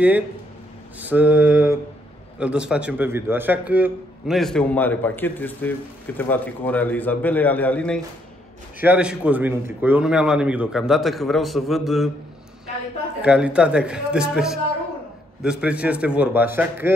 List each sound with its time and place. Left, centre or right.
0.9 s a man's voice: centre
13.2 s a man's voice: centre